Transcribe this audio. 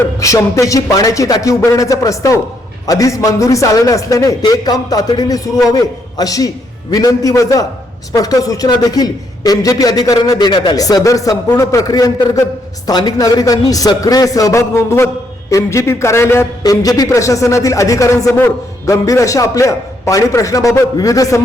क्षमतेची पाण्याची टाकी उभारण्याचा प्रस्ताव आधीच मंजुरीस आलेला असल्याने ते काम तातडीने सुरू व्हावे अशी विनंती वजा स्पष्ट सूचना देखील एमजेपी अधिकाऱ्यांना देण्यात आल्या. सदर संपूर्ण प्रक्रियेअंतर्गत स्थानिक नागरिकांनी सक्रिय सहभाग नोंदवत एमजेपी कार्यालयात एमजेपी प्रशासनातील अधिकाऱ्यांसमोर गंभीर अशा आपल्या पाणी प्रश्नाबाबत विविध.